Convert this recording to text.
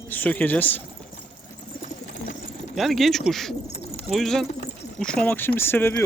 Sökeceğiz. Yani genç kuş. O yüzden uçmamak için bir sebebi yok.